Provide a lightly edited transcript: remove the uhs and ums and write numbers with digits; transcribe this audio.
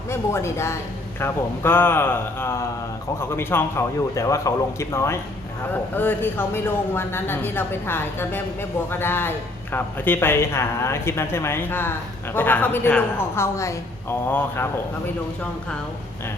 แม่บัวนี่ได้ ครับผมก็ของเขาก็มีช่องเขาอยู่ แต่ว่าเขาลงคลิปน้อยนะครับผม เออที่เขาไม่ลงวันนั้นนะ อืม ที่เราไปถ่ายก็แม่บัวก็ได้ ครับที่ไปหาคลิปนั้นใช่ไหม ค่ะ อ่า เพราะว่าเขาไม่ได้ลงของเขาไง อ๋อครับผม เขาไม่ลงช่องเขา อ่า